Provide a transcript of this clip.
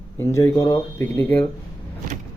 Enjoy করো পিকনিকের।